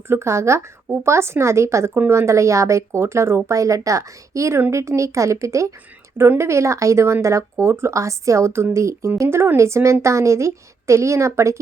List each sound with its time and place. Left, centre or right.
0.1 s speech: right
1.9 s a woman's voice: right
6.1 s a woman's voice: right